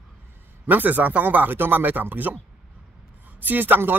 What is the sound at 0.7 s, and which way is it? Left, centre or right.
Speech, right.